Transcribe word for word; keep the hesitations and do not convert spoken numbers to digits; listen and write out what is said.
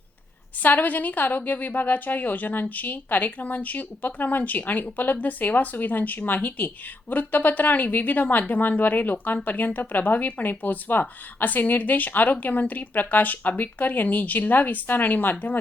सार्वजनिक आरोग्य विभागाच्या योजनांची, कार्यक्रमांची, उपक्रमांची आणि उपलब्ध सेवा सुविधांची माहिती वृत्तपत्र आणि विविध माध्यमांद्वारे लोकांपर्यंत प्रभावीपणे पोहोचवा, असे निर्देश आरोग्यमंत्री प्रकाश आबिटकर यांनी जिल्हा विस्तार आणि माध्यम.